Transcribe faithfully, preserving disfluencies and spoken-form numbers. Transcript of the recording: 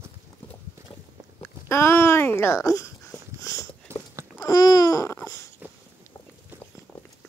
Mm.